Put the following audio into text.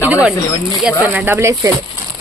ఇదిగోండి. ఎస్ అన్న, XXL.